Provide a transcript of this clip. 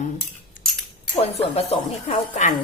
คนส่วนผสมให้เข้ากัน